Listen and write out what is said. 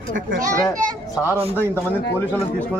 అదే సార్ అంతా ఇంతమందిని పోలీసు వాళ్ళని తీసుకొని.